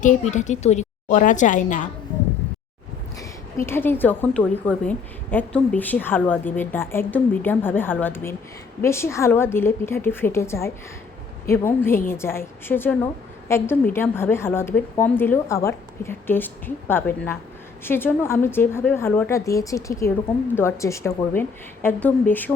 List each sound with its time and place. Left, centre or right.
0.0 s a woman's voice: left
3.6 s a woman's voice: centre